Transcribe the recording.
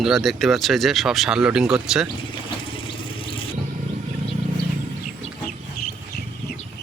বন্ধুরা দেখতে পাচ্ছ এই যে সব সার লোডিং করছে।